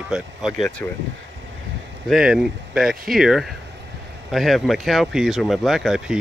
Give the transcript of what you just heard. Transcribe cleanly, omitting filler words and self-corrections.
But I'll get to it. Then back here, I have my cowpeas or my black-eyed pea.